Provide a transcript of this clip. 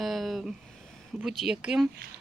будь-яким.